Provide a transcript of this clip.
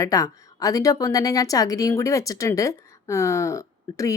കേട്ടോ. അതിന്റെ ഒപ്പം തന്നെ ഞാൻ ചകിരിയും കൂടി വെച്ചിട്ടുണ്ട്. ട്രീ.